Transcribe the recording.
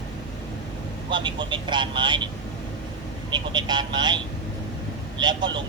ว่ามีคนเป็นกรานไม้เนี่ย มีคนเป็นกรานไม้ แล้วก็ลง